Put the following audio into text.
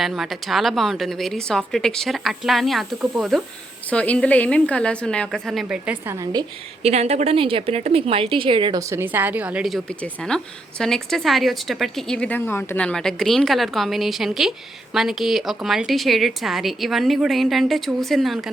అనమాట. చాలా బాగుంటుంది, very soft texture, అట్లా అని అతుకుపోదు. సో ఇందులో ఏమేమి కలర్స్ ఉన్నాయో ఒకసారి నేను పెట్టేస్తానండి. ఇదంతా కూడా నేను చెప్పినట్టు మీకు మల్టీ షేడెడ్ వస్తుంది. Sari already చూపించేశాను. So next sari వచ్చేటప్పటికి ఈ విధంగా ఉంటుంది అనమాట. గ్రీన్ కలర్ కాంబినేషన్కి మనకి ఒక మల్టీ షేడెడ్ శారీ. ఇవన్నీ కూడా ఏంటంటే చూసిన దానికన్నా.